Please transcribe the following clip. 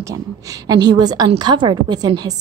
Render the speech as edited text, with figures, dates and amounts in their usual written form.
And he was uncovered within his.